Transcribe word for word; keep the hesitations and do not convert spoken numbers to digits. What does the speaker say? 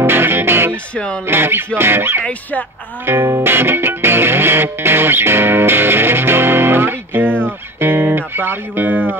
Imagination, life is your creation. Barbie girl in a Barbie world.